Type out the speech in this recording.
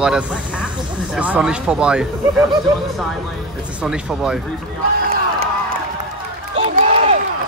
Aber das ist noch nicht vorbei. Es ist noch nicht vorbei.